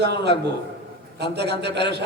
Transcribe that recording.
জানান লাগবো, কানতে কানতে পেরেশান।